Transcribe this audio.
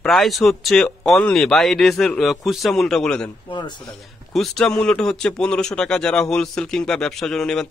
Price হচ্ছে only, বা এই ড্রেসের খুচরা মূল্যটা বলে দেন। 1500 টাকা। খুচরা মূল্যটা হচ্ছে 1500 টাকা। যারা হোলসেল কিংবা ব্যবসার জন্য নেবেন।